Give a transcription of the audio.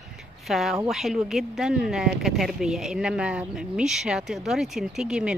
فهو حلو جدا كتربية، إنما مش هتقدري تنتجي منه.